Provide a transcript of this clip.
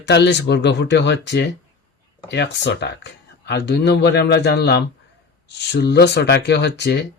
45 বর্গফুটে হচ্ছে 1 ছটাক। আর 2 নম্বরে আমরা জানলাম 16 ছটাকে হচ্ছে